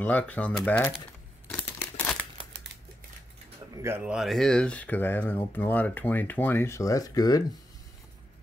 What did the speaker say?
Lux on the back. Got a lot of his because I haven't opened a lot of 2020, so that's good.